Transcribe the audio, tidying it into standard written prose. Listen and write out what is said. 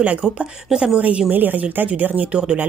La groupe, nous avons résumé les résultats du dernier tour de la